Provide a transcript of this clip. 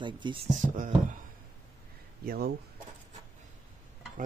Like this is yellow.